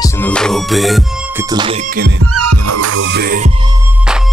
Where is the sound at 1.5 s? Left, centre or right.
Centre.